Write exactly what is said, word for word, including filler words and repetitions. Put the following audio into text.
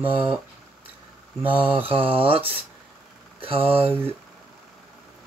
Marat.